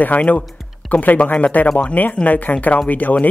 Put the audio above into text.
ទៅហើយនោះកុំភ្លេចបង្ហាញមតិរបស់អ្នកនៅខាងក្រោមវីដេអូនេះ។